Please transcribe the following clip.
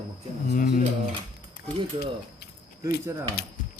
먹잖아. 사실은 그게 그 있잖아.